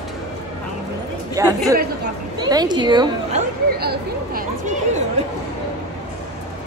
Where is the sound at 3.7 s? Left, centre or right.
Right.